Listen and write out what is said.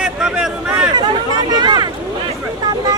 तपाईहरुमा।